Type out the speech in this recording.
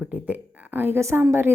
ಬಿಟ್ಟಿದ್ದೆ. ಈಗ ಸಾಂಬಾರು.